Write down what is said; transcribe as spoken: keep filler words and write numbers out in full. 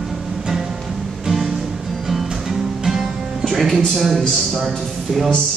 Drink until you start to feel.